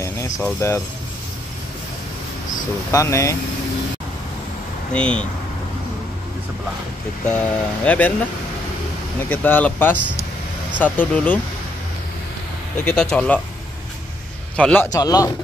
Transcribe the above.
Ini solder Sultan nih. Nih. Di sebelah. Kita ya biarin dah. Ini kita lepas satu dulu. Terus kita colok. Colok, colok.